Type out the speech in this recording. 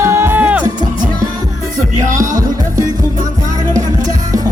สุดยอด ขอบคุณ FC กลุ่มนางฟ้ากันด้วยกันนะจ๊ะ